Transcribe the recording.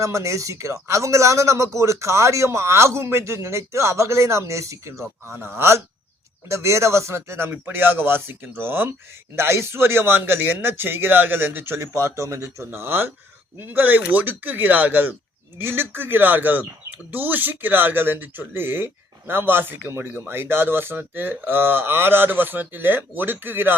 நம்ம நேசிக்கிறோம். அவங்களால நமக்கு ஒரு காரியம் ஆகும் என்று நினைத்து அவர்களை நாம் நேசிக்கின்றோம். ஆனால் இந்த வேத வசனத்தை நாம் இப்படியாக வாசிக்கின்றோம். இந்த ஐஸ்வர்யவான்கள் என்ன செய்கிறார்கள் என்று சொல்லி பார்த்தோம் என்று சொன்னால், உங்களை ஒடுக்குகிறார்கள், இழுக்குகிறார்கள், தூஷிக்கிறார்கள் என்று சொல்லி நாம் வாசிக்க முடியும். ஐந்தாவது வசனத்தில், ஆறாவது வசனத்திலே ஒடுக்குகிறார்கள்.